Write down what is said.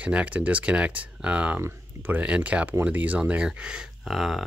Connect and disconnect. Put an end cap, one of these on there.